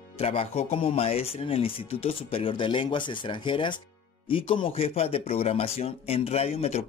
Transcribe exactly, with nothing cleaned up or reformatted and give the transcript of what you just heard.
Trabajó como maestra en el Instituto Superior de Lenguas Extranjeras y como jefa de programación en Radio Metropolitana.